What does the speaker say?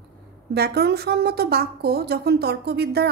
ব্যাকরণসম্মত বাক্য যখন তর্কবিদ্যার